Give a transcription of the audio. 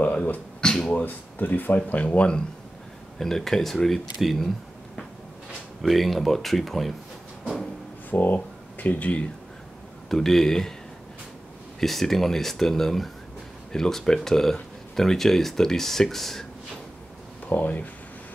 It was 35.1, and the cat is really thin, weighing about 3.4 kg. Today, he's sitting on his sternum. He looks better. Temperature is 36.